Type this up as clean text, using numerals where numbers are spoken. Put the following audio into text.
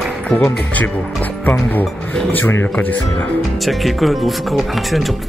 보건복지부, 국방부 지원 인력까지 있습니다. 제가 길거리 노숙하고 방치된 적도.